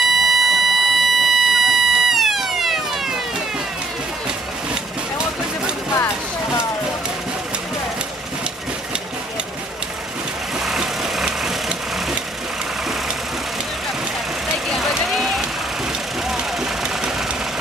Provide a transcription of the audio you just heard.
É uma coisa por demais. Tem que ir devagarinho.